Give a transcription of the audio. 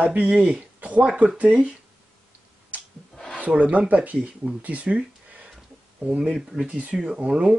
Habiller trois côtés sur le même papier ou le tissu. On met le tissu en long.